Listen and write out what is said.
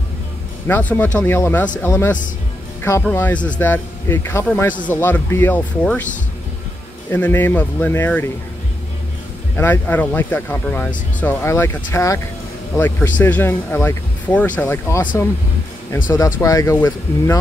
Not so much on the LMS. LMS compromises that. It compromises a lot of BL force in the name of linearity. And I don't like that compromise. So I like attack, I like precision, I like force, I like awesome. And so that's why I go with